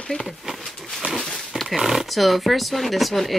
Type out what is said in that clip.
Paper. Okay, so first one, this one